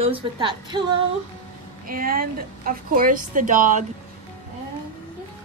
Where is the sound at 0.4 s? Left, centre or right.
Centre.